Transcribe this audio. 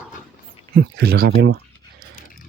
ขึ้นแล้วครับ เห็นบ่